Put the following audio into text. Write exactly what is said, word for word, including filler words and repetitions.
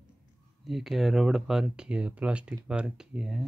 ये क्या रबड़ पा रखी है, प्लास्टिक पा रखी है।